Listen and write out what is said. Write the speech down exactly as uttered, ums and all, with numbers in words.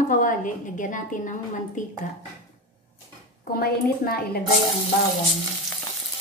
Kawali, lagyan natin ng mantika. Kung mainit na, ilagay ang bawang.